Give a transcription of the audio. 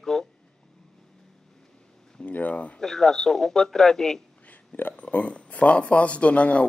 Go. Ya. Dus na so un go tra dei. Ya, fa a sidon nanga